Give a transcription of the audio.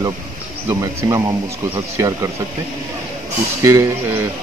जो मैक्सिमम हम उसको साथ शेयर कर सकते हैं उसके।